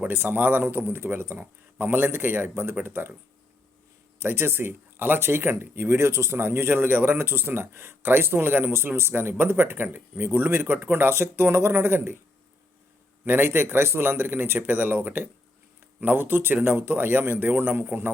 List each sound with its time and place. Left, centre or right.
0.0 s speech: right
4.2 s speech: right
13.2 s speech: right